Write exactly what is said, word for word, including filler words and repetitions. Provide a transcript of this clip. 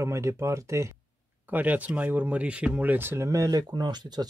Mai departe, care ați mai urmărit filmulețele mele, cunoașteți.